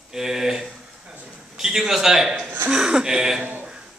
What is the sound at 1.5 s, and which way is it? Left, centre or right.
Music, centre.